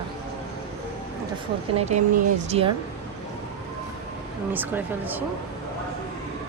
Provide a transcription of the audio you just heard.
এটা 4K না, এটা এমনি HDR, miss করে ফেলেছি।